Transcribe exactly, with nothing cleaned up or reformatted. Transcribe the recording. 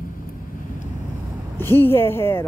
He had had